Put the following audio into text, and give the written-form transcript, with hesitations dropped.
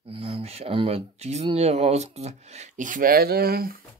Dann habe ich einmal diesen hier rausgesucht. Ich werde.